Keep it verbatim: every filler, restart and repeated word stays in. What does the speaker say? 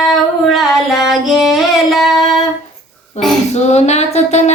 उळाला गेला. सुसू नाचत.